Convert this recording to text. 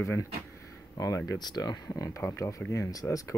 All that good stuff. Oh, it popped off again, so that's cool.